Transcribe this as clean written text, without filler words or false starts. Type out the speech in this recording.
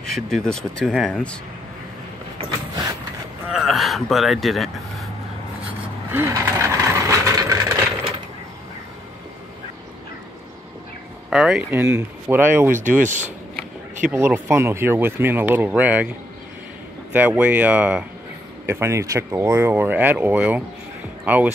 Should do this with two hands, but I didn't. All right, and what I always do is keep a little funnel here with me and a little rag. That way, if I need to check the oil or add oil, I always